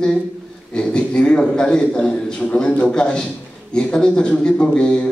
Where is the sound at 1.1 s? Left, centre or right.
Centre.